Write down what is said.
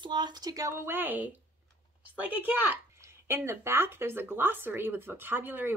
Sloth to go away, just like a cat. In the back, there's a glossary with vocabulary